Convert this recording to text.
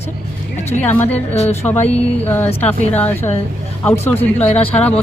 Actually আমাদের সবাই স্টাফেরা, outsource এমপ্লয়িরা সারা।